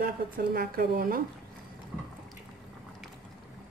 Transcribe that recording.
إضافة المعكرونة.